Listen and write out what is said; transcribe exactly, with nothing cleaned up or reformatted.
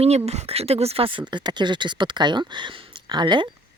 Bo każdego z Was takie rzeczy spotkają, ale